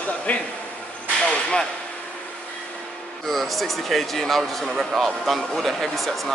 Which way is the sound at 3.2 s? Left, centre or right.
Centre.